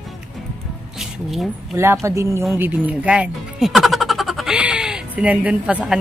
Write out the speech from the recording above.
So, wala pa din yung bibinyagan. So, nandun pa sa